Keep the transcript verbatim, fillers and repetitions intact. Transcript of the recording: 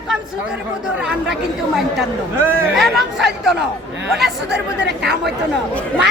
সুদূর বুদুর আমরা কিন্তু মানতাম না এবং চলতো না, কোনো সুদূর বুদুরে কাম হইতো না।